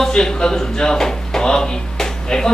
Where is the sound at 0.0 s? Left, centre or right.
Centre.